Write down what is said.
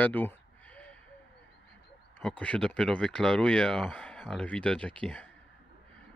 Oko się dopiero wyklaruje, ale widać, jaki.